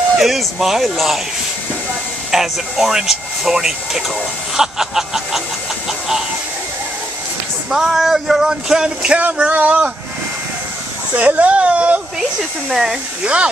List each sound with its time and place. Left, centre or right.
0.2 s speech: centre
2.3 s speech: centre
5.9 s a sound: centre
7.7 s speech: centre
9.5 s speech: right
11.1 s speech: right
12.2 s speech: centre
13.2 s speech: right